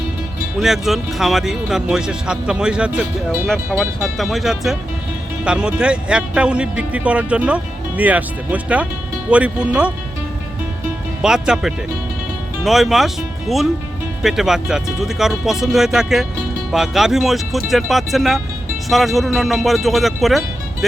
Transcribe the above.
উনি একজন খামারি, ওনার মহিষের 7টা মহিষ আছে, ওনার খামারে 7টা মহিষ আছে। তার মধ্যে একটা উনি বিক্রি করার জন্য নিয়ে আসছে। মহিষটা পরিপূর্ণ বাচ্চা পেটে, 9 মাস ফুল পেটে বাচ্চা আছে। যদি কারোর পছন্দ হয়ে থাকে বা গাভী মহিষ খুঁজছেন পাচ্ছেন না, সরাসরি ওনার নম্বরে যোগাযোগ করে।